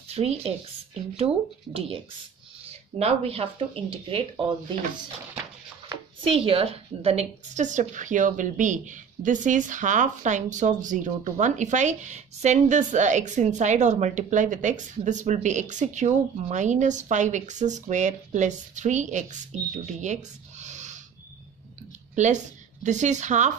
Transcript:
3x into dx. Now we have to integrate all these. See here, the next step here will be, this is half times of 0 to 1. If I send this x inside or multiply with x, this will be x cube minus 5x square plus 3x into dx plus this is half.